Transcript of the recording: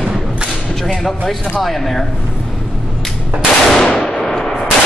Put your hand up nice and high in there.